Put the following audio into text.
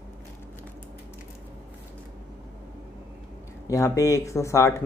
यहाँ पे 160।